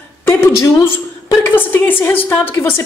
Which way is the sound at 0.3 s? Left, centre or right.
Left.